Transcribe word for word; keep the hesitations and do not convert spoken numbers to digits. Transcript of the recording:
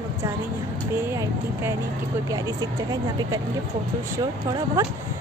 लोग जा रहे हैं यहाँ पे, I think कह रहे हैं कि कोई प्यारी सी जगह है जहाँ पे करेंगे फ़ोटो शूट थोड़ा बहुत।